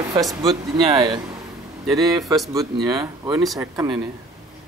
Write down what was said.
First bootnya ya. Jadi first bootnya, oh ini second ini.